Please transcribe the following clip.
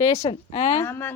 Fashion. ஆமாங்க.